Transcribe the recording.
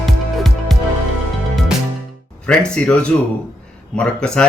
friends, ఈరోజు మరొక్కసారి